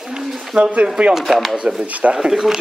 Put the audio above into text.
No piąta może być, tak? Artykuł.